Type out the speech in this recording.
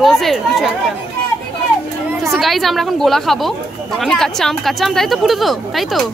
রোজের কিছু একটা। তো গাইজ আমরা এখন গোলা খাবো। আমি কাঁচা আম, কাঁচা আম তাই তো পুরো তো, তাই তো?